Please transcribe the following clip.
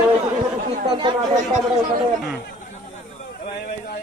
সিদ্ধান্ত না।